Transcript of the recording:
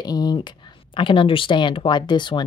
ink. I can understand why this one